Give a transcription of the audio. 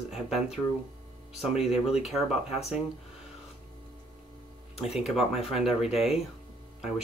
Have been through somebody they really care about passing. I think about my friend every day. I wish